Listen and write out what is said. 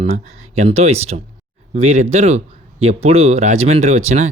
ఎంతో ఇష్టం. వీరిద్దరూ ఎప్పుడు రాజమండ్రి వచ్చినా.